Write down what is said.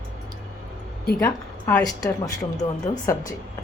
ಈಗ ಆಯಿಸ್ಟರ್ ಮಶ್ರೂಮ್ದು ಒಂದು ಸಬ್ಜಿ.